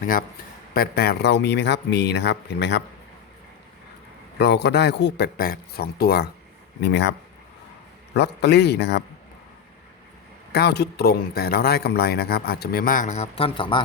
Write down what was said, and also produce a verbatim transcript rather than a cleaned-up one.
นะครับ แปดแปด เรามีไหมครับ มีนะครับ เห็นไหมครับ เราก็ได้คู่ แปดแปด สอง ตัว นี่ไหมครับ ลอตเตอรี่นะครับ เก้า ชุดตรงแต่เราได้กำไรนะครับ อาจจะไม่มากนะครับ ท่านสามารถ